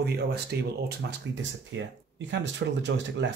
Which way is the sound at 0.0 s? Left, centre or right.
Right.